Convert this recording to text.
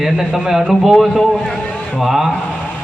એને તમે અનુભવો છો? તો હા.